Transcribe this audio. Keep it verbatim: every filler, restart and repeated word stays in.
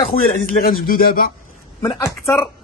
أخويا العزيز اللي غنجبدو دابا من أكثر.